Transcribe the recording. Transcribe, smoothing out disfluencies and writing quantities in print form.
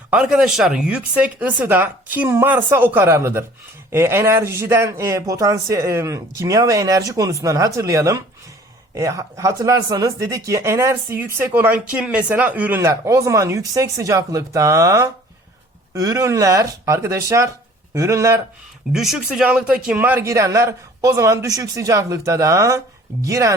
Arkadaşlar, yüksek ısıda kim varsa o kararlıdır. Enerjiden potansiyel, kimya ve enerji konusundan hatırlayalım. Hatırlarsanız dedik ki enerjisi yüksek olan kim? Mesela ürünler. O zaman yüksek sıcaklıkta ürünler arkadaşlar, ürünler. Düşük sıcaklıkta kim var? Girenler. O zaman düşük sıcaklıkta da giren.